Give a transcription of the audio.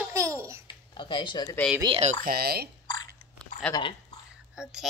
Baby. Okay, show the baby. Okay. Okay. Okay.